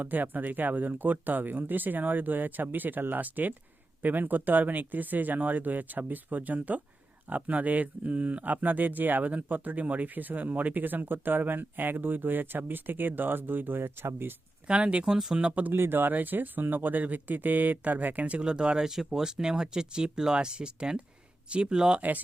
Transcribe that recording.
মধ্যে আপনাদেরকে আবেদন করতে হবে। 29শে জানুয়ারি 2026 এটা last date. Payment করতে পারবেন 31শে জানুয়ারি 2026 পর্যন্ত। আপনাদের যে আবেদনপত্রটি মডিফিকেশন করতে পারবেন 1/2/2026 থেকে 10/2/2026। এখানে দেখুন, শূন্যপদগুলি দেওয়া রয়েছে। শূন্যপদের ভিত্তিতে তার ভ্যাকেন্সিগুলো দেওয়া রয়েছে। পোস্ট নেম হচ্ছে চিফ ল অ্যাসিস্ট্যান্ট। চিফ ল।